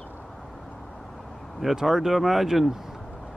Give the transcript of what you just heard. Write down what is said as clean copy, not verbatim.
It's hard to imagine.